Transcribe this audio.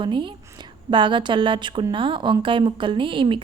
బాగా చల్లార్చుకున్న వంకాయ ముక్కల్ని ఈ